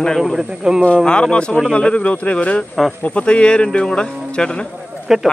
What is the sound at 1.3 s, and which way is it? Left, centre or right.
A man's voice, left.